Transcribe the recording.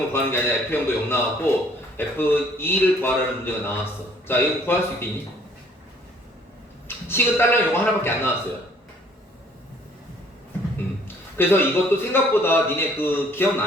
구하는 게 아니라 F0도 0 나왔고 F2를 구하라는 문제가 나왔어. 자, 이거 구할 수 있겠니? 식은 딸랑 요거 하나밖에 안 나왔어요. 그래서 이것도 생각보다 니네 그 기억나?